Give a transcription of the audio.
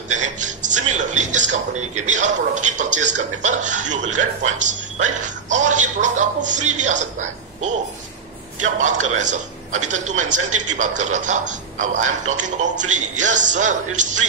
हैं। सिमिलरली इस कंपनी के भी हर प्रोडक्ट की परचेज करने पर you will get points, right. और ये प्रोडक्ट आपको फ्री भी आ सकता है। ओ क्या बात कर रहे हैं सर, अभी तक तो मैं इंसेंटिव की बात कर रहा था, अब I am talking about free. Yes sir, it's free.